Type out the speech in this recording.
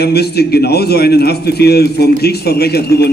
Müsste genauso einen Haftbefehl vom Kriegsverbrechertribunal.